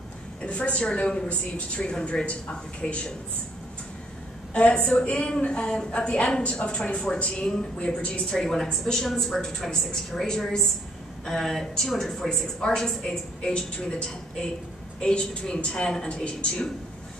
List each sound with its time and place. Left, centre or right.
0.4 s a woman's voice: left
4.6 s a woman's voice: left